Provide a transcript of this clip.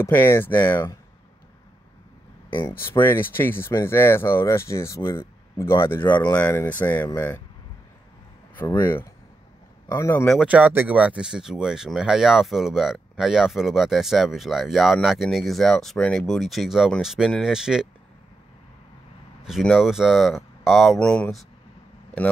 Pants down and spread his cheeks and spin his asshole, that's just where we gonna have to draw the line in the sand, man. For real. I don't know, man. What y'all think about this situation, man? How y'all feel about it? How y'all feel about that savage life? Y'all knocking niggas out, spreading their booty cheeks open and spinning that shit? Because you know, it's all rumors. And